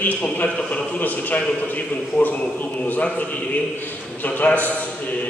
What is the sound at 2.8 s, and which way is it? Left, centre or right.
Speech, left.